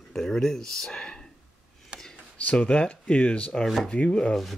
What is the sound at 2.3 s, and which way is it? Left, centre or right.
Speech, left.